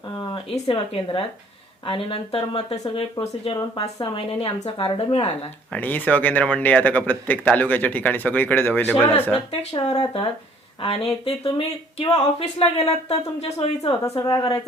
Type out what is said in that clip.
E सेवा केंद्रात आणि नंतर मग ते सगळे प्रोसिजर होऊन 5-6 महिन्यांनी आमचा कार्ड मिळाला. आणि ई सेवा केंद्र म्हणजे आता का प्रत्येक तालुक्याच्या ठिकाणी सगळीकडेच अवेलेबल असा? शहरात, प्रत्येक शहरातच. आणि ते तुम्ही किंवा ऑफिसला गेलात तर तुमच्या सोयीचं होतं सगळं करायचं.